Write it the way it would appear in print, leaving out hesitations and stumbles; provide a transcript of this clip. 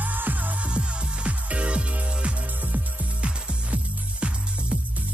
(no speech)